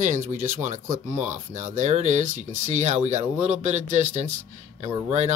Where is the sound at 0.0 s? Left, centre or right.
Right.